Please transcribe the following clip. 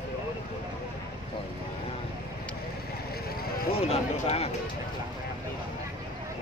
Thoải mái. Ô, làm cho sáng à?